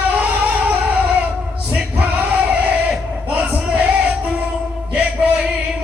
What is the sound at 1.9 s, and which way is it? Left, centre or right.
Music, right.